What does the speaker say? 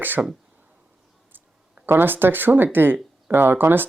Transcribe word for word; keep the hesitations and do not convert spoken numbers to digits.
Construction একটি।